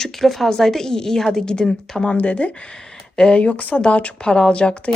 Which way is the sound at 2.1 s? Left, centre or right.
Left.